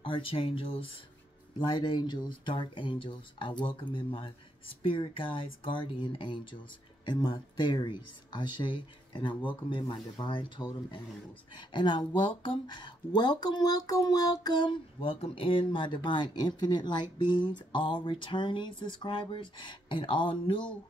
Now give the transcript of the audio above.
Archangels, light angels, dark angels. I welcome in my spirit guides, guardian angels, and my fairies, Ashe, and I welcome in my divine totem animals. And I welcome, welcome, welcome, welcome, welcome in my divine infinite light beings, all returning subscribers and all new